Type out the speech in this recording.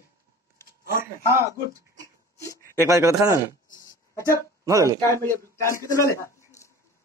हाँ, गुड। एक बार कर दिखा ना। अच्छा। भऽ गेलै। टाइम कितना भेलै?